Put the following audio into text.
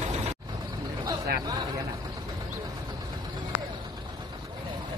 Ini besar ya.